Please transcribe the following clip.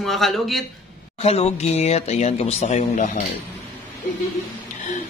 Mga kalugit. Kalugit, ayan, kamusta kayong lahat?